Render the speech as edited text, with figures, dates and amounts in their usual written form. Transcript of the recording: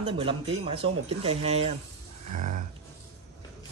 Tới 15 kg, mã số 1922 anh. À.